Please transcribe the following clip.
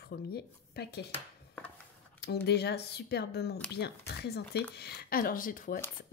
Premier paquet. Donc déjà superbement bien présenté. Alors j'ai trop hâte.